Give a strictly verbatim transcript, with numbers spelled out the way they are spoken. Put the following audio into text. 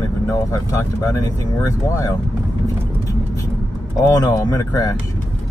Even know if I've talked about anything worthwhile. Oh no, I'm gonna crash.